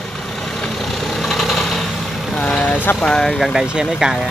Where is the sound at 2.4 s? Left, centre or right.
Left.